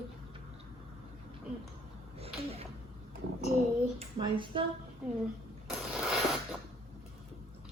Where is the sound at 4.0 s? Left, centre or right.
Centre.